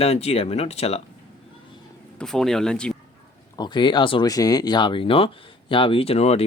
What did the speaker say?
လှမ်းကြည့်တယ်မယ်နော်တစ်ချက်လောက်သူဖုန်းလေးကိုလှမ်းကြည့်။ Okay အဲ့ဆိုလို့ရှိရင်ရပြီနော်ရပြီကျွန်တော်တို့ဒီ။